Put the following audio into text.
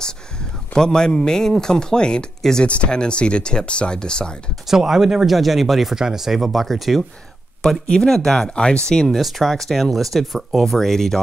But my main complaint is its tendency to tip side to side. So I would never judge anybody for trying to save a buck or two, but even at that, I've seen this track stand listed for over $80.